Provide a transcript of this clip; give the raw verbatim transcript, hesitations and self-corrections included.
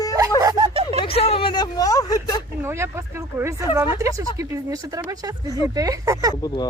Якщо ви мене вмовите. Ну, я поспілкуюся з вами трішечки пізніше, треба час підійти. Будь ласка.